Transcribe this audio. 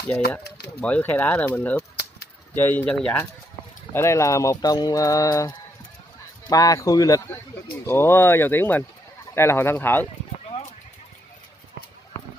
Vậy á, bỏ vô khe đá rồi mình ướp chơi dân dã. Ở đây là một trong ba khu du lịch của Dầu Tiếng mình. Đây là hồ Than Thở.